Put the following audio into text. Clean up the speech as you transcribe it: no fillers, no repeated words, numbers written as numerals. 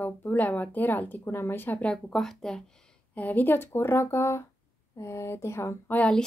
Kaupa ülevaate eraldi, kuna ma ei saa praegu kahte videot korraga teha.